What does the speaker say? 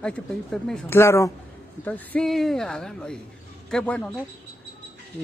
Hay que pedir permiso. Claro. Entonces, sí, háganlo ahí. Qué bueno, ¿no?